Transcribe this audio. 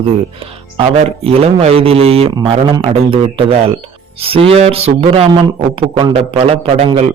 அவர் இளம் வயதிலேயே மரணம் அடைந்துவிட்டதால் CR Subburaman ஒப்புக்கொண்ட பல படங்கள்